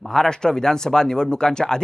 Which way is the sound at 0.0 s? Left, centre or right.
Centre.